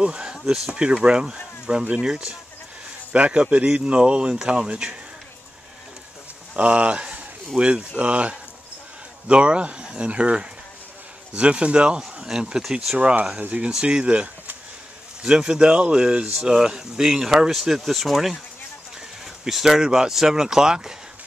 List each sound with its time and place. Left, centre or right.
0.0 s a sound: right
0.7 s speech: right
6.5 s speech: right; by 18.4 s centre
19.4 s speech: centre